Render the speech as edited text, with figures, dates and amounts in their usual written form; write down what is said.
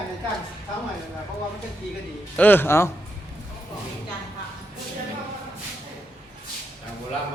จ้างสาวใหม่เลยนะเพราะว่ามันเป็นปีก็ดี เออเอา